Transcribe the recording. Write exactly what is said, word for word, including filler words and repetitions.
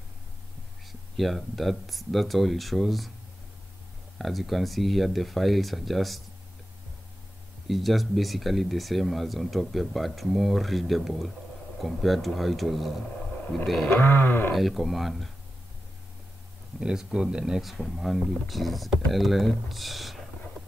Yeah, that's that's all it shows. As you can see here, the files are just, it's just basically the same as Ontopia, but more readable compared to how it was with the L command. Let's go to the next command, which is L H.